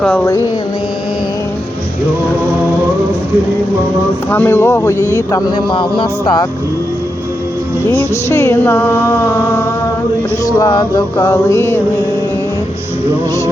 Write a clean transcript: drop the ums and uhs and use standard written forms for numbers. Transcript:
Калини. А милого її там нема. У нас так. Дівчина прийшла до калини.